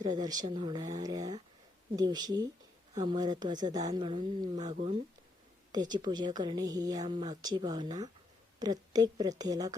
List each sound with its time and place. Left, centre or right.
0.0 s a woman's voice: centre
2.9 s speech: right
3.2 s a woman's voice: centre